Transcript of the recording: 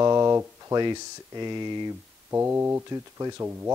Place a bowl to place a